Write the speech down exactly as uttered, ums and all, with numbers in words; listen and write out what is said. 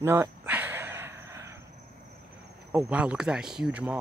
You know what? Oh wow, look at that huge moth.